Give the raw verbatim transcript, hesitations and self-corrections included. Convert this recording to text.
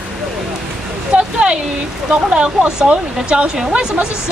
针对于聋人或手语的教学，为什么是十？